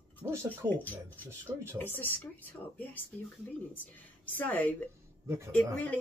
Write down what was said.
What's the cork then? The screw top? It's a screw top, yes, for your convenience. So, look at that. It really